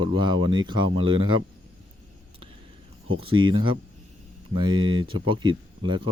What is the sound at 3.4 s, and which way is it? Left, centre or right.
Speech, right.